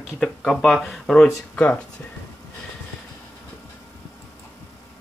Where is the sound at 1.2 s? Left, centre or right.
Centre.